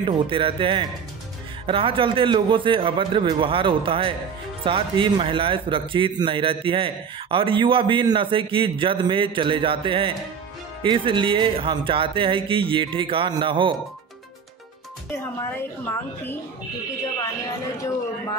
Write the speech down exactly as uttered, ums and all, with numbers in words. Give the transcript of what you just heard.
होते रहते हैं। राह चलते लोगों से अभद्र व्यवहार होता है, साथ ही महिलाएं सुरक्षित नहीं रहती हैं और युवा भी नशे की जद में चले जाते हैं। इसलिए हम चाहते हैं कि ये ठेका न हो। हमारा एक मांग थी क्योंकि जब आने वाले जो।